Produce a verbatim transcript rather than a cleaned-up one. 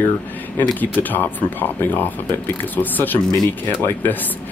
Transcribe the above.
And to keep the top from popping off of it, because with such a mini kit like this,